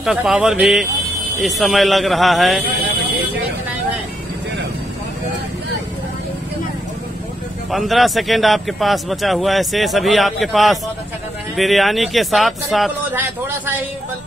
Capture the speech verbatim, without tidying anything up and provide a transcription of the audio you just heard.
Power भी इस समय लग रहा है। पंद्रह सेकेंड आपके पास बचा हुआ है शेष अभी आपके पास बिरयानी के साथ साथ। थोड़ा सा ही।